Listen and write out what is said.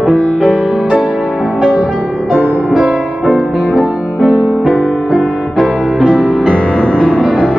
(no speech)